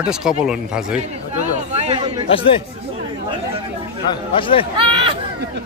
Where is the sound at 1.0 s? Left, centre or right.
Right.